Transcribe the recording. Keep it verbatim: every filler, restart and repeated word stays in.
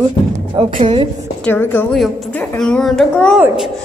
Okay, there we go. We opened it and we're in the garage.